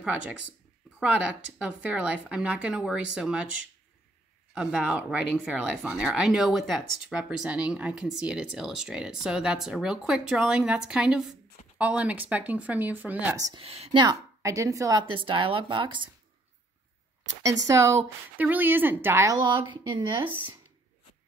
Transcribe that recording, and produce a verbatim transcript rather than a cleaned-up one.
Projects product of Fairlife, I'm not gonna worry so much about writing Fairlife on there. I know what that's representing. I can see it, it's illustrated. So that's a real quick drawing. That's kind of all I'm expecting from you from this. Now, I didn't fill out this dialogue box. And so there really isn't dialogue in this.